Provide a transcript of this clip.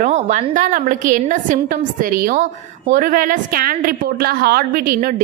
வந்தால் நம்மளுக்கு என்ன சிம்டம்ஸ் தெரியும்? ஒருவேளை ஸ்கேன் ரிப்போர்ட்டில் ஹார்ட் பீட் இன்னும்.